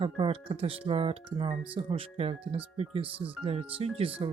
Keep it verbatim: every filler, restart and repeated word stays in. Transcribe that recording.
Merhaba arkadaşlar, kanalımıza hoş geldiniz. Bugün sizler için güzel